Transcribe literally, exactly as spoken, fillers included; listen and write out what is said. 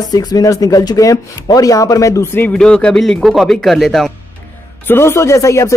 Six winners निकल चुके हैं और यहाँ पर मैं दूसरी वीडियो का भी लिंक को कॉपी कर लेता हूँ। सो दोस्तों जैसा कि आप।